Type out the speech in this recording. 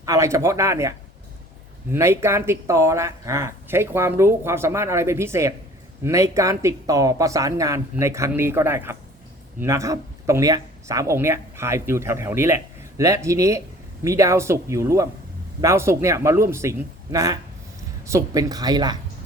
อะไรเฉพาะด้านเนี่ย ในการติดต่อละใช้ความรู้ความสามารถอะไรเป็นพิเศษ ในการติดต่อประสานงานในครั้งนี้ก็ได้ครับ นะครับ ตรงเนี้ยสามองค์เนี้ยภายอยู่แถวๆนี้แหละ และทีนี้มีดาวศุกร์อยู่ร่วม ดาวศุกร์เนี่ยมาร่วมสิงห์นะฮะ ศุกร์เป็นใครล่ะ